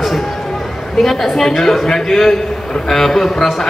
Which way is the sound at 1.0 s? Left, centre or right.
Centre.